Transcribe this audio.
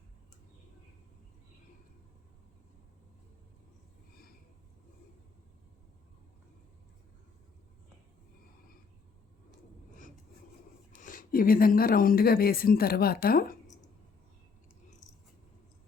ఈ విధంగా రౌండ్గా వేసిన తర్వాత.